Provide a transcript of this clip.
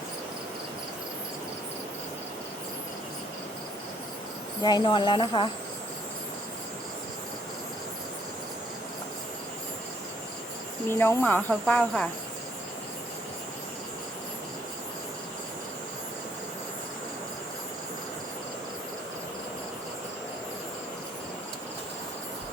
ยายนอนแล้วนะคะ มีน้องหมาเขาเฝ้าค่ะ